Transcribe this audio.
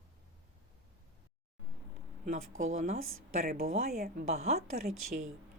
Навколо нас перебуває багато речей.